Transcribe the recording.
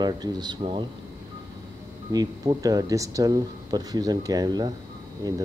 Artery is small. We put a distal perfusion cannula in the